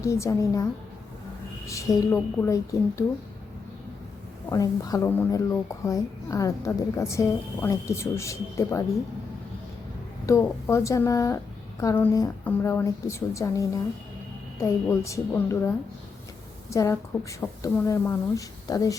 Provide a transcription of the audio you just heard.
কি জানি না, সেই লোকগুলোই কিন্তু অনেক ভালো মনের লোক হয়, আর তাদের কাছে অনেক কিছু শিখতে পারি। তো অজানার কারণে আমরা অনেক কিছু জানি না, তাই বলছি বন্ধুরা, যারা খুব শক্ত মনের মানুষ তাদের।